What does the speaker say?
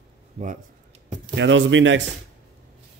But yeah, those will be next.